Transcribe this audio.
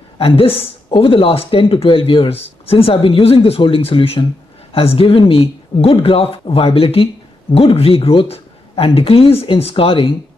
And this, over the last 10 to 12 years, since I've been using this holding solution, has given me good graft viability, good regrowth, and decrease in scarring.